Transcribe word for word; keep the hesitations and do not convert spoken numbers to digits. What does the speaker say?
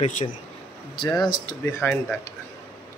Just behind that.